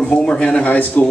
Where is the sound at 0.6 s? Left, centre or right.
Left.